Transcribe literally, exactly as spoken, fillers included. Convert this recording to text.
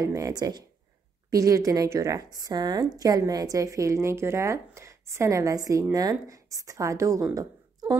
Gəlməyəcək. Bilirdinə görə sən, gəlməyəcək feilinə görə sən əvəzliyindən istifadə olundu.